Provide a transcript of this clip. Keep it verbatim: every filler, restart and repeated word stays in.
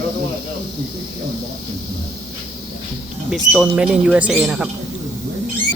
Bridgestone Made in U S A นะครับ